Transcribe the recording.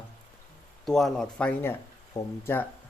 ตัวหลอดไฟเนี่ยผมจะ